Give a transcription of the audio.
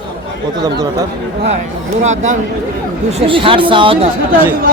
কত দাম জোড়াটার? জোড়ার দাম 260 চাওয়া দাম। জি।